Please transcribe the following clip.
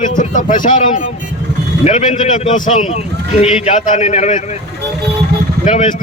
విస్తృత ప్రచారం నిర్మించడం కోసం ఈ జాతాన్ని నిర్వహిస్తున్నారు.